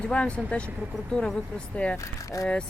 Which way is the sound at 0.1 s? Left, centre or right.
Centre.